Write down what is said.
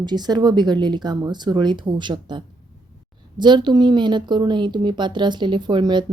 तुमची सर्व बिघडलेली कामं सुरळीत होऊ शकतात. जर तुम्ही मेहनत करूनही तुम्ही पात्र असलेले फळ मिळत.